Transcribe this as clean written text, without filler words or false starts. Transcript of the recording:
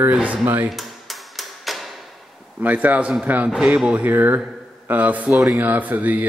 Here is my 1,000-pound table here floating off of the